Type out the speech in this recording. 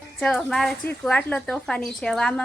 જો મારો ચીકુ આટલો તોફાની છે. હવે આમાં.